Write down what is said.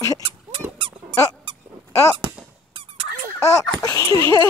Oh, oh, oh.